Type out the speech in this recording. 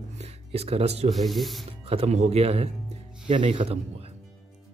इसका रस जो है ये ख़त्म हो गया है या नहीं ख़त्म हुआ है।